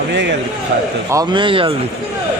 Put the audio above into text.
Almaya geldik bu saatte. Almaya geldik.